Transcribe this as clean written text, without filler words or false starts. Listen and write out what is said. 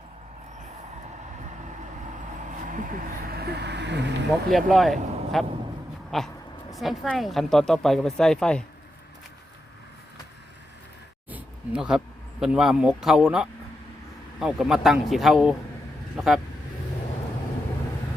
หมกเรียบร้อยครับ ไป ใช้ไฟ ขั้นตอนต่อไปก็ไปใส่ไฟ เนาะครับเป็นว่าหมกเทาเนาะ เอาก็มาตั้งขี้เทา นะครับ